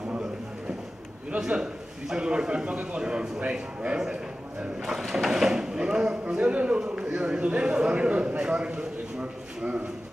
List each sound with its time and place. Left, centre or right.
1.5 s a man's voice: centre